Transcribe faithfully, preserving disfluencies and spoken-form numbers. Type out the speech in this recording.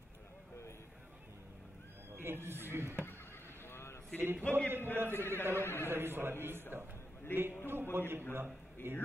Est issu. C'est les premiers poulains de cet étalon que vous avez sur la piste, les tout premiers poulains. Et